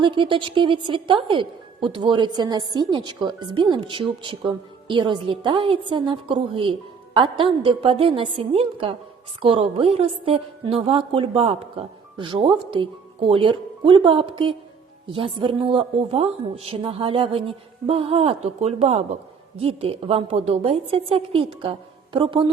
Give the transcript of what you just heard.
Коли квіточки відцвітають, утворюється насіннячко з білим чубчиком і розлітається навкруги. А там, де впаде насінинка, скоро виросте нова кульбабка, жовтий колір кульбабки. Я звернула увагу, що на галявині багато кульбабок. Діти, вам подобається ця квітка? Пропоную.